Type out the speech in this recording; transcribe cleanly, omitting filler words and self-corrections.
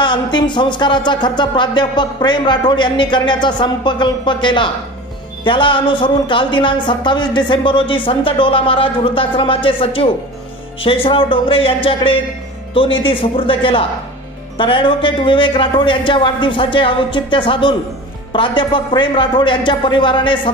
अंतिम संस्काराचा खर्च प्राध्यापक प्रेम राठोड यांनी करण्याचा संकल्प केला. त्याला अनुसरून काल दिनांक 27 डिसेंबर रोजी संत डोला महाराज वृद्धाश्रमाचे सचिव शेषराव डोंगरे यांच्याकडे तो निधी सुपूर्द केला. तर ॲडव्होकेट विवेक राठोड यांच्या वाढदिवसाचे औचित्य साधून प्राध्यापक प्रेम राठोड यांच्या परिवाराने.